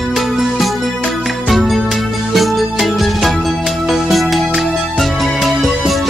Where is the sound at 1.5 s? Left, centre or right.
Centre.